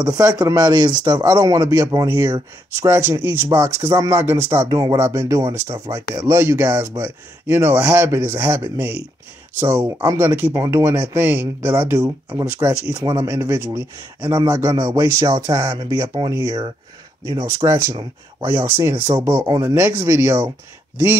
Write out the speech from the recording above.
The fact of the matter is and stuff, I don't want to be up on here scratching each box because I'm not going to stop doing what I've been doing and stuff like that. Love you guys, but, you know, a habit is a habit made. So I'm going to keep on doing that thing that I do. I'm going to scratch each one of them individually, and I'm not going to waste y'all time and be up on here, you know, scratching them while y'all seeing it. So, but on the next video, these